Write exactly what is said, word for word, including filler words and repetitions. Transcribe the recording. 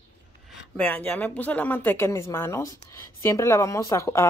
Vean, ya me puse la manteca en mis manos. Siempre la vamos a, a